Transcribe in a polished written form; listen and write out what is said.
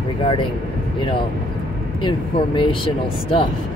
regarding, you know, informational stuff.